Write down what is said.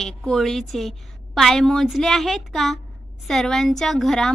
कोळीचे पाय मोजले आहेत का? सर्वांच्या घरा.